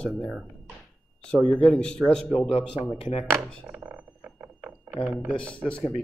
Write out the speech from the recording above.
In there. So you're getting stress buildups on the connectors. And this can be